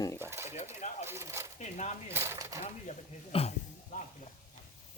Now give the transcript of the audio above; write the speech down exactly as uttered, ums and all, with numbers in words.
ดีกว่า เดี๋ยวนี่นะเอาดินนี่น้ำนี่น้ำนี่อย่าไปเทที่ไหนเทลาดไปเลย